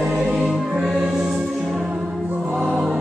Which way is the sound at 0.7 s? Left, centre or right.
Centre.